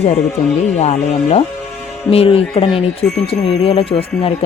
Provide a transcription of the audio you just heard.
జరుగుతుంది ఈ ఆలయంలో. మీరు ఇక్కడ నేను చూపించిన వీడియోలో చూస్తున్నారు.